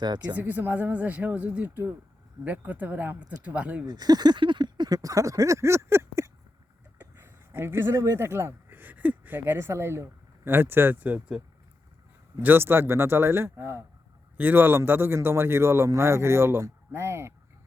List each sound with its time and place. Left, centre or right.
0.0 s speech: right
0.3 s speech: right
3.8 s a sound: right
8.0 s a man's voice: right